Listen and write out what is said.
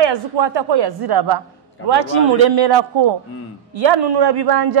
Yazikwatako, yaziraba. Lwaki mulemerako? Yanunula bibanja.